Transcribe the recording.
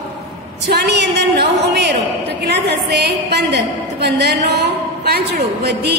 6ની અંદર 9 ઉમેરો તો કેટલા થશે? 15. તો 15નો પાંચડો વધી.